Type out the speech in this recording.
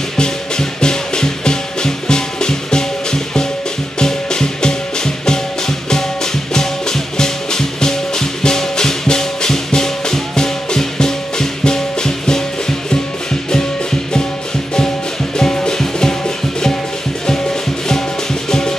(no speech)